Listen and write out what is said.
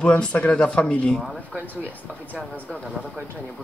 Byłem w Sagrada Familii. Ale w końcu jest oficjalna zgoda na dokończenie.